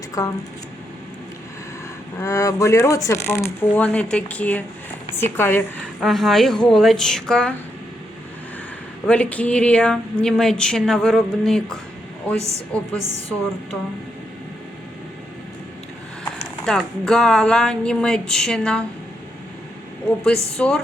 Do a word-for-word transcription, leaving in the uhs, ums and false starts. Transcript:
Е, Болеро — це помпони такі цікаві. Ага, іголочка. Валькірія, Німеччина, виробник. Ось опис сорту. Так, Гала, Німеччина. Опис сорту.